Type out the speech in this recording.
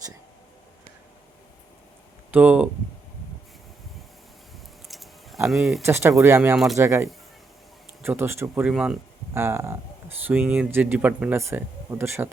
তো আমি চেষ্টা করি আমি আমার জায়গায় যথেষ্ট পরিমাণ সুইংয়ের যে ডিপার্টমেন্ট আছে ওদের সাথে।